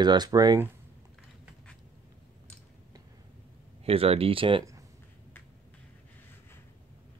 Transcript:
Here's our spring. Here's our detent.